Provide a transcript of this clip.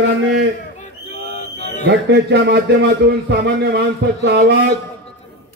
घटनेच्या माध्यमातून सामान्य माणसाचा आवाज.